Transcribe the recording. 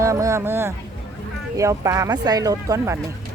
เมื่อ เดี๋ยวปลามาใส่รถก่อนบัดนี้